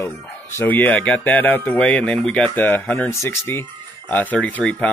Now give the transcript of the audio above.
So yeah, I got that out the way, and then we got the 160, 33 pound.